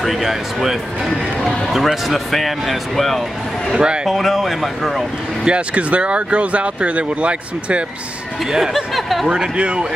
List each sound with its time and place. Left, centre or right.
0.0 s speech: centre
3.7 s speech: right
4.1 s speech: centre
5.4 s speech: right
8.5 s speech: centre
9.3 s speech: right